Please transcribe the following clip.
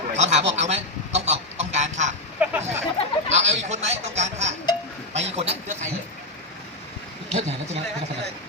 เขาถามบอกเอาไหมต้องตอบต้องการค่ะ เอาอีกคนไหมต้องการค่ะไปอีกคนนะเลือกใครเลย แค่ไหนนะจ๊ะนะ